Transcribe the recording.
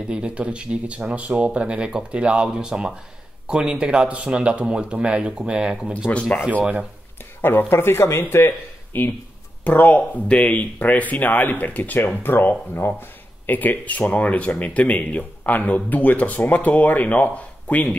Dei lettori CD che c'erano sopra, nelle cocktail audio, insomma, con l'integrato sono andato molto meglio come disposizione. Allora, praticamente il pro dei pre finali, perché c'è un pro, no? È che suonano leggermente meglio. Hanno due trasformatori, no? Quindi